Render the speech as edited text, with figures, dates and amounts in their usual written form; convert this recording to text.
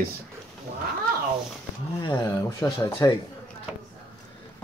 Wow. Yeah, which one should I take?